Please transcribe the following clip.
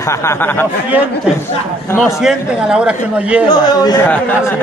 No sienten a la hora que uno llega.